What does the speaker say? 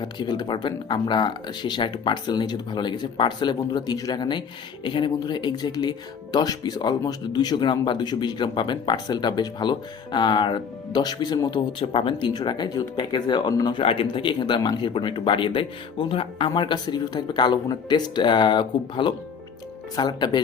ভাত খেয়ে ফেলতে পারবেন। আমরা শেষে একটু পার্সেল নিয়ে যেহেতু ভালো লেগেছে। পার্সেলে বন্ধুরা 300 টাকা নেই। এখানে বন্ধুরা exactly 10 piece, almost 200 গ্রাম বা 220 গ্রাম পাবেন। পার্সেলটা বেশ ভালো। আর 10 পিসের মতো হচ্ছে পাবেন 300 টাকায়। যেহেতু প্যাকেজে অন্য অংশ আইটেম থাকে, এখানে তারা মাংসের পরিমাণ একটু বাড়িয়ে দেয়। বন্ধুরা, আমার কাছে রিভিউ থাকবে কালো ভুনার টেস্ট খুব ভালো, সালাডটা বেশ।